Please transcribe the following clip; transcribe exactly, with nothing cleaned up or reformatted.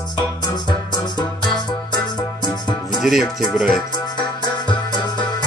В директе играет.